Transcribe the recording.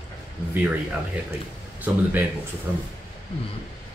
Very unhappy. So I'm in the bad books with him.